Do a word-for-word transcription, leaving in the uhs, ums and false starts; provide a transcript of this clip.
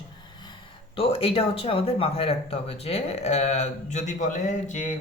তো এইটা হচ্ছে আমাদের মাথায় রাখতে হবে যে যদি বলে যে।